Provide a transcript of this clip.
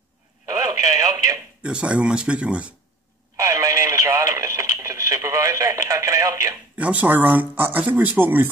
Hello, can I help you? Yes, hi, who am I speaking with? Hi, my name is Ron. I'm an assistant to the supervisor. How can I help you? Yeah, I'm sorry, Ron. I think we've spoken before.